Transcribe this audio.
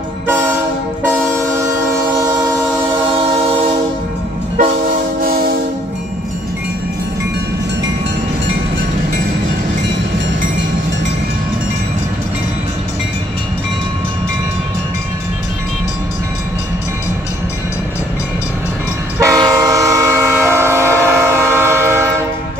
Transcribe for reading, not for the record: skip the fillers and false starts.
(no speech)